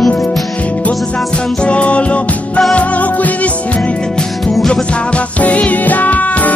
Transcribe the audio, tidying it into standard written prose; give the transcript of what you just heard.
Y vos estás tan solo, loco y diciente, tu ropa está vacía.